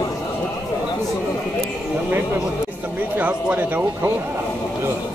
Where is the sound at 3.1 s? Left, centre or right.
Right.